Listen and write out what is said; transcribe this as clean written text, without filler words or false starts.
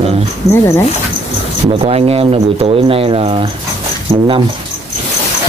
Nét rồi đấy. Và có anh em là buổi tối hôm nay là mùng 5.